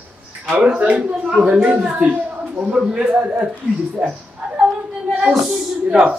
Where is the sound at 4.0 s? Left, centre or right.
Right.